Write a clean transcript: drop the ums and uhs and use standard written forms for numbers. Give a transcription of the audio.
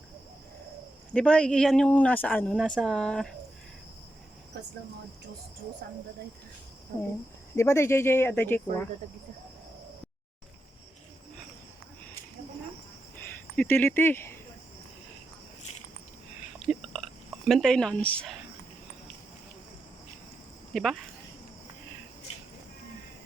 Di ba iyan yung nasa ano, nasa Kasla mga juice juice ang daday. Oh. Di ba DJ DJ kwa? Utility. Maintenance. Di ba?